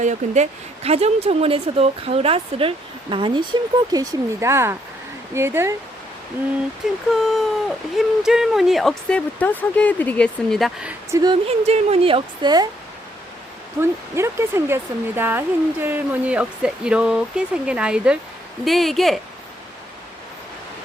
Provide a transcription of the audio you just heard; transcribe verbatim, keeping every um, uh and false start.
근데 가정정원에서도 가을하스를 많이 심고 계십니다. 얘들 음, 핑크 흰줄무늬 억새부터 소개해 드리겠습니다. 지금 흰줄무늬 억새 분 이렇게 생겼습니다. 흰줄무늬 억새 이렇게 생긴 아이들 네 개.